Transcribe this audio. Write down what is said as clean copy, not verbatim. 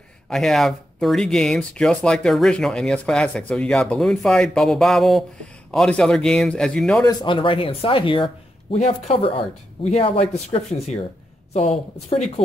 I have 30 games, just like the original NES Classic. So you got Balloon Fight, Bubble Bobble, all these other games. As you notice on the right-hand side here, we have cover art. We have like descriptions here. So it's pretty cool.